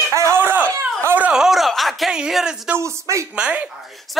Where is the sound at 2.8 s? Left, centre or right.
Right.